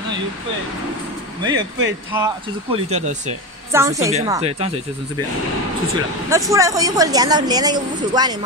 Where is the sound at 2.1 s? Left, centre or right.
Centre.